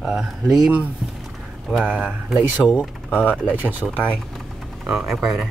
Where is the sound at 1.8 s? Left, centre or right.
Right.